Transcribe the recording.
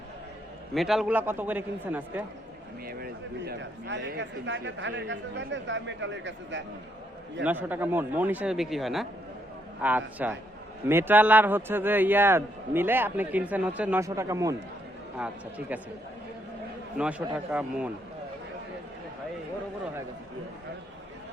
মেটালগুলা কত করে কিনছেন আজকে? আমি এভারেজ দুইটা মিলে কিনছি হচ্ছে 900 টাকা মন, মন হিসাবে বিক্রি হয় না? আচ্ছা, মেটাল আর হচ্ছে যে ইয়া মিলে আপনি কিনছেন হচ্ছে 900 টাকা মন। আচ্ছা ঠিক আছে, 900 টাকা মন। বড় বড় হয়ে গেছে।